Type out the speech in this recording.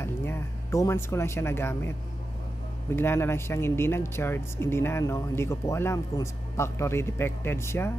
Niya. 2 months ko lang siya nagamit. Bigla na lang siyang hindi nag-charge, hindi na ano, hindi ko po alam kung factory defected siya.